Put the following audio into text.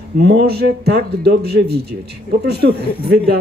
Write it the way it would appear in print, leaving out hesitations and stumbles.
Może tak dobrze widzieć. Po prostu.